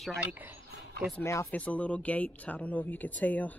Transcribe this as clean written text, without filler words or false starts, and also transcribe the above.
Strike, his mouth is a little gaped. I don't know if you can tell.